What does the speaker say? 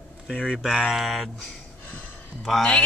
Very bad vibe.